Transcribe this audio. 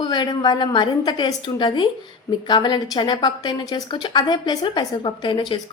వేయడం వల్ల మరింత టేస్ట్ ఉంటుంది. మీకు కావాలంటే శనగపప్పుతో అయినా చేసుకోవచ్చు, అదే ప్లేస్లో పెసరపప్పుతో అయినా చేసుకోవచ్చు.